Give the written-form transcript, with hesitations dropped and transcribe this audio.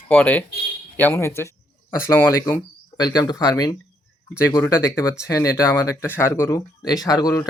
পরে কেমন হয়েছে। আসসালামু আলাইকুম, welcome to farming. যে গরুটা দেখতে পাচ্ছেন এটা আমার একটা ষাঁড় গরু। এই ষাঁড় গরুটা।